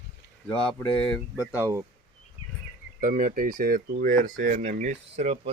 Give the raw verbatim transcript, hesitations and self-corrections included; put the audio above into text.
જો આપણે બતાવો, ટમેટી છે, તુવેર છે અને મિશ્ર.